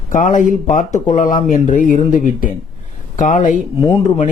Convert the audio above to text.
காலையில் பார்த்து கொள்ளலாம் என்று இருந்துவிட்டேன். காலை 3 மணி.